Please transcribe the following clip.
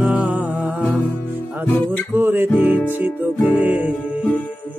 আদর করে দিচ্ছি তোকে।